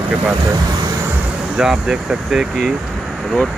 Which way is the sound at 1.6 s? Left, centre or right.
Centre.